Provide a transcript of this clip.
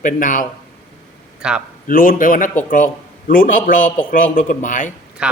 เป็น noun ครับ Rule แปลว่านักปกครอง Rule of law ปกครองโดยกฎหมาย